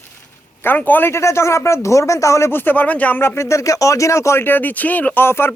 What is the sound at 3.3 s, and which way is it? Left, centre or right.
Speech, left.